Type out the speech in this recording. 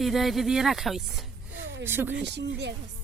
এটা দিয়ে রাখা হয়েছে শুকাই।